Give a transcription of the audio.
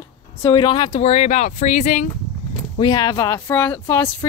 So we don't have to worry about freezing. We have frost-free.